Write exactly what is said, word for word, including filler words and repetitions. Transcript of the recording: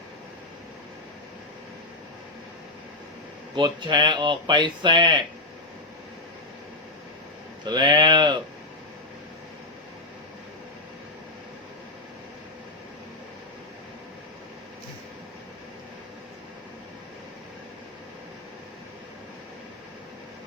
กดแชร์ออกไปแทรก แล้ว